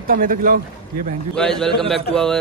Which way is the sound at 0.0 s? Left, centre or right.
Right.